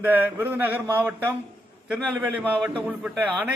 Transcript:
இந்த விருதுநகர் மாவட்டம், திருநெல்வேலி மாவட்டம் உள்பட்ட